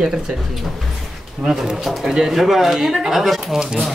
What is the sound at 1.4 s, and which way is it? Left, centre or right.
A man's voice, centre.